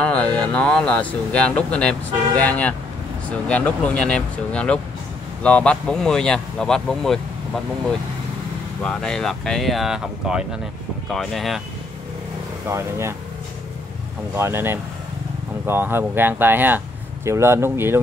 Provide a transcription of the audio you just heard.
Nó là sườn gang đúc anh em, sườn gang nha, sườn gang đúc luôn nha anh em, sườn gang đúc. Lo bát 40 nha, lo bát 40, lo bát 40. Và đây là cái họng còi nữa anh em, họng còi này ha, còi này nha, họng còi này anh em, họng còi hơi một gang tay ha, chiều lên nó cũng vậy luôn.